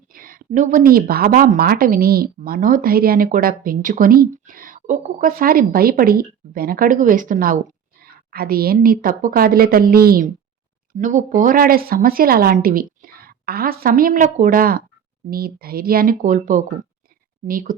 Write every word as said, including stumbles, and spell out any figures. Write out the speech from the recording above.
నువ్వు నీ బాబా మాట విని మనోధైర్యాన్ని కూడా పెంచుకొని ఒక్కొక్కసారి భయపడి వెనకడుగు వేస్తున్నావు. అది ఏం నీ తప్పు కాదులే తల్లి. నువ్వు పోరాడే సమస్యలు అలాంటివి. ఆ సమయంలో కూడా నీ ధైర్యాన్ని కోల్పోకు. నీకు.